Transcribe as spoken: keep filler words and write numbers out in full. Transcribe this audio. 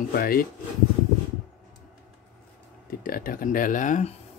Baik, tidak ada kendala.